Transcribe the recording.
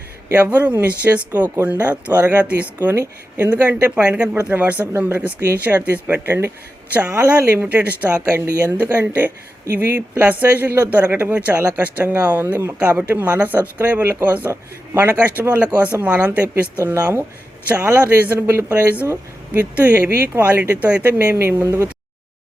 ఎవరు మిస్ చేసుకోకుండా త్వరగా తీసుకొని, ఎందుకంటే పైన కనపడుతున్న వాట్సాప్ నెంబర్కి స్క్రీన్ షాట్ తీసి పెట్టండి. చాలా లిమిటెడ్ స్టాక్ అండి. ఎందుకంటే ఇవి ప్లస్ సైజుల్లో దొరకటమే చాలా కష్టంగా ఉంది. కాబట్టి మన సబ్స్క్రైబర్ల కోసం, మన కస్టమర్ల కోసం మనం తెప్పిస్తున్నాము. చాలా reasonable price with heavy క్వాలిటీతో అయితే మేము మీ ముందుకు.